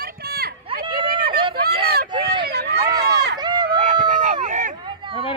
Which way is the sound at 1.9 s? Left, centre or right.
Right.